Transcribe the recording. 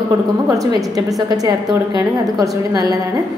കൊടുക്കുമ്പോൾ കുറച്ച് വെജിറ്റബിൾസൊക്കെ ചേർത്ത് കൊടുക്കുകയാണെങ്കിൽ അത് കുറച്ചുകൂടി നല്ലതാണ്.